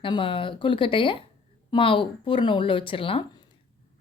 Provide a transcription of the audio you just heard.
நம்ம கொழுக்கட்டையை மாவு பூரணம் உள்ளே வச்சிடலாம்.